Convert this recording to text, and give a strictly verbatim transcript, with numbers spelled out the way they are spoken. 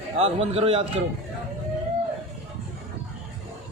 आंख बंद करो, याद करो।